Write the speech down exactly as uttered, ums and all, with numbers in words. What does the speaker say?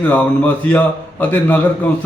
راون واسیا اتے نگر کونسل۔